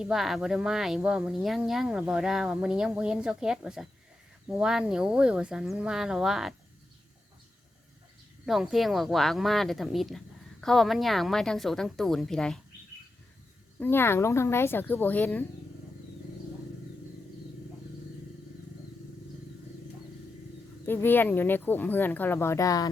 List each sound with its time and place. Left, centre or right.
0.0 s speech: centre
8.4 s speech: centre
13.7 s speech: centre
20.8 s speech: centre